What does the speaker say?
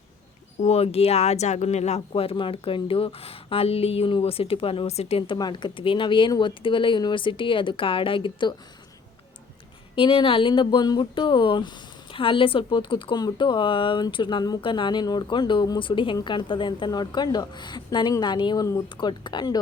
ಹೋಗಿ ಆ ಜಾಗನೆಲ್ಲ ಅಕ್ವೈರ್ ಮಾಡ್ಕೊಂಡು ಅಲ್ಲಿ ಯೂನಿವರ್ಸಿಟಿ ಪನ್ವರ್ಸಿಟಿ ಅಂತ ಮಾಡ್ಕೊತೀವಿ. ನಾವೇನು ಓದ್ತಿದ್ದೀವಲ್ಲ ಯೂನಿವರ್ಸಿಟಿ, ಅದು ಕಾಡಾಗಿತ್ತು. ಇನ್ನೇನು ಅಲ್ಲಿಂದ ಬಂದ್ಬಿಟ್ಟು ಅಲ್ಲೇ ಸ್ವಲ್ಪ ಹೊತ್ತು ಕುತ್ಕೊಂಬಿಟ್ಟು ಒಂಚೂರು ನನ್ನ ಮುಖ ನಾನೇ ನೋಡಿಕೊಂಡು, ಮುಸುಡಿ ಹೆಂಗೆ ಕಾಣ್ತದೆ ಅಂತ ನೋಡಿಕೊಂಡು, ನನಗೆ ನಾನೇ ಒಂದು ಮುತ್ತು ಕೊಟ್ಕೊಂಡು.